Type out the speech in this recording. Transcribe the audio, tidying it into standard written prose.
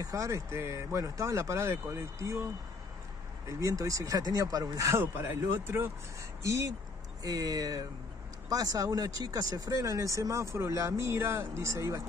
Bueno, estaba en la parada del colectivo, el viento dice que la tenía para un lado, para el otro, y pasa una chica, se frena en el semáforo, la mira, dice, iba.